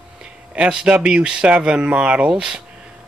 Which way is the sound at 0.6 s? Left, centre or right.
Centre.